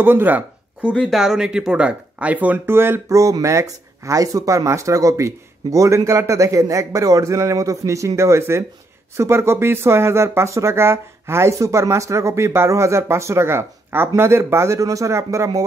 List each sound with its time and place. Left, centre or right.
0.0 s speech: right
1.0 s speech: centre; by 15.6 s right